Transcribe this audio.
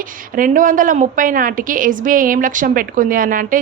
230 నాటికి ఎస్బీఐ ఏం లక్ష్యం పెట్టుకుంది అని అంటే